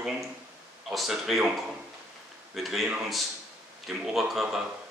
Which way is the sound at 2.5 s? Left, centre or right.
Centre.